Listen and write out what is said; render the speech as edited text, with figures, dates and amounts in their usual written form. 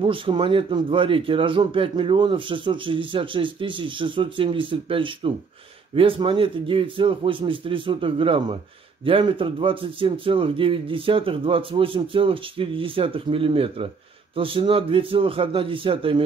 Петербургском монетном дворе тиражом 5 666 675 штук. Вес монеты 9,83 грамма. Диаметр 27,9-28,4 мм. Толщина 2,1 мм.